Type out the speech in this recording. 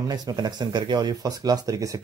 हमने इसमें कनेक्शन करके और ये फर्स्ट क्लास तरीके से।